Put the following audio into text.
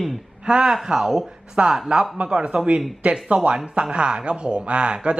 5 เขาศาสตร์ลับมังกรอัศวิน 7 สวรรค์สังหารครับผมก็จ